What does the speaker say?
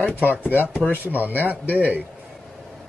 I talked to that person on that day.